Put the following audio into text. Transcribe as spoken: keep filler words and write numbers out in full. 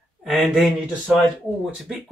And then you decide, oh, it's a bit